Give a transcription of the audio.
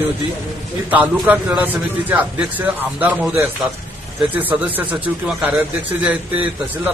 होती की तालुका क्रीडा समितीचे अध्यक्ष आमदार महोदय असतात, त्याचे सदस्य सचिव किंवा कार्याध्यक्ष जे आहेत ते तहसीलदार.